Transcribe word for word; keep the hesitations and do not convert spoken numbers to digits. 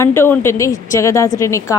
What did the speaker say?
అంటూ ఉంటుంది జగదాత్రిని.